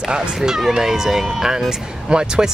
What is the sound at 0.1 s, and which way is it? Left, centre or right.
Speech, centre.